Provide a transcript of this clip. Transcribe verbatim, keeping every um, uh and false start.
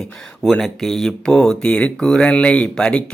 உனக்கு இப்போ திருக்குறளை படிக்க.